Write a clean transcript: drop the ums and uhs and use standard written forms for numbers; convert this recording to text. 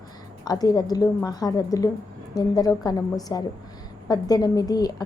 అతిరథులు, మహారథులు ఎందరో కన్నుమూశారు. 18.